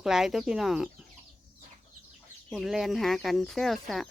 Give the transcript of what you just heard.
หลายตัวพี่น้อง หุ่นแลนหากันแซวสะ